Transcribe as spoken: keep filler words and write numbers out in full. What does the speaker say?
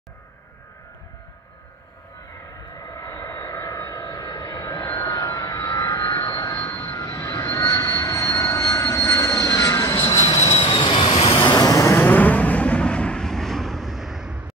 (no speech)